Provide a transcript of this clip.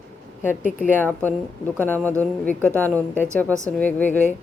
ह्या टिकल्या आपण दुकानामधून विकत आणून त्याच्यापासून वेगवेगळे.